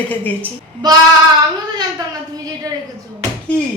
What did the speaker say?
রেখে দিয়েছি। বা, আমিও তো জানতাম না তুমি যেটা রেখেছো। কি?